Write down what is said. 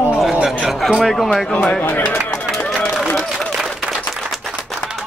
恭喜恭喜恭喜！